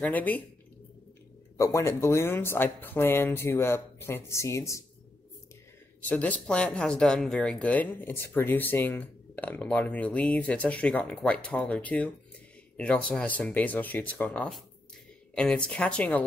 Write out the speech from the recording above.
Going to be. But when it blooms, I plan to plant the seeds. So this plant has done very good. It's producing a lot of new leaves. It's actually gotten quite taller too. It also has some basil shoots going off. And it's catching a